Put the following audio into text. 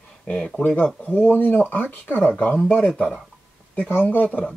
これが高2の秋から頑張れたらって考えたら、